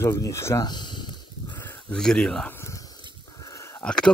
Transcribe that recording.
Z ogniska, z grilla. A kto